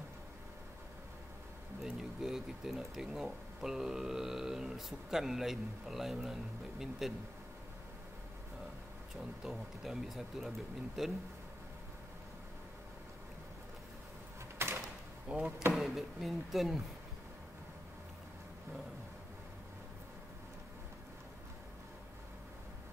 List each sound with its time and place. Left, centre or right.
1.8 s speech: centre
9.4 s speech: centre
14.6 s a sound: right
15.2 s speech: right
15.7 s speech: centre